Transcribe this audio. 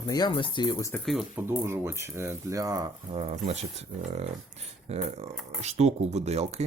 В наявності ось такий от подовжувач для значить, штоку виделки.